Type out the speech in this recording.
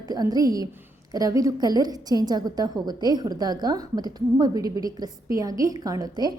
ಅಂದರೆ ಈ ರವೆದು colour change ಆಗುತ್ತಾ ಹೋಗುತ್ತೆ ಹುರಿದಾಗ, ಮತ್ತು ತುಂಬ ಬಿಡಿ ಬಿಡಿ ಕ್ರಿಸ್ಪಿಯಾಗಿ ಕಾಣುತ್ತೆ.